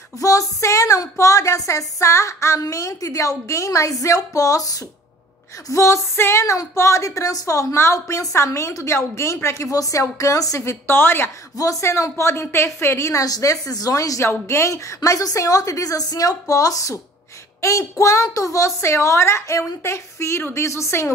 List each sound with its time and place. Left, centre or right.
0.2 s a woman's voice: left
11.5 s speech: left
15.0 s a woman's voice: left